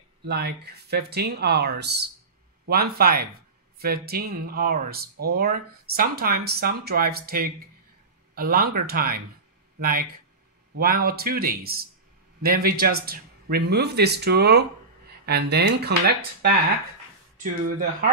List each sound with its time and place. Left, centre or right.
0.3 s speech: right
15.0 s a sound: right
15.5 s speech: right